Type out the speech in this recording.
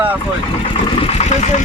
আছে।